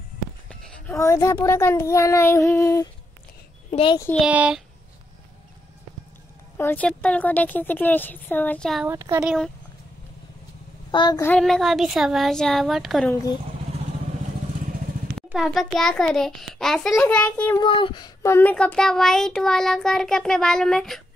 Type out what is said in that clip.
और इधर पूरा गंदगी आना आई हूँ, देखिए। और चप्पल को देखिए कितनी अच्छी सजावट कर रही हूँ। और घर में का भी सजावट करूँगी। पापा क्या करे, ऐसे लग रहा है कि वो मम्मी कपड़ा वाइट वाला करके अपने बालों में।